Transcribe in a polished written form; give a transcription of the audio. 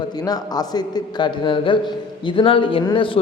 பார்த்தீங்கன்னா அசைத்து காட்டினார்கள். இதனால் என்ன?